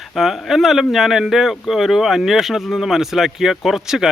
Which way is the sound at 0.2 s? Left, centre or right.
Centre.